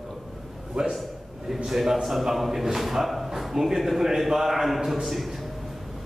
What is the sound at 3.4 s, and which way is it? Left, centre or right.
A man's voice, centre.